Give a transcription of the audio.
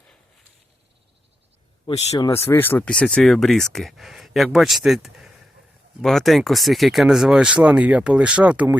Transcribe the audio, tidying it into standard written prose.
Ось що в нас вийшло після цієї обрізки. Як бачите, багатенько з цих, як я називаю шлангів, я полишав, тому